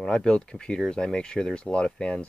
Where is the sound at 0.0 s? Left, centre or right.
Centre.